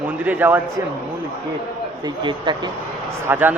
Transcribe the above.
মন্দিরে যাওয়ার যে মূল গেট, সেই গেটটাকে সাজানো।